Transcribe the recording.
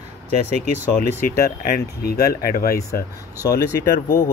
जैसे कि solicitor and legal adviser. Solicitor वो